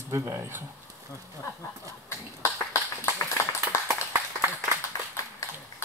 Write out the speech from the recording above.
Bewegen.